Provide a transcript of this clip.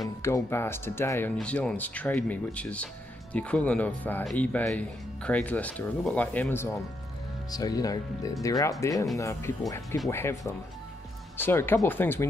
Gold bars today on New Zealand's TradeMe, which is the equivalent of eBay, Craigslist, or a little bit like Amazon. So, you know, they're out there and people have them. So a couple of things we